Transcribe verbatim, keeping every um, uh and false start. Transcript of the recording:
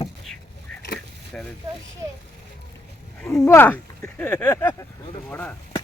বাহ।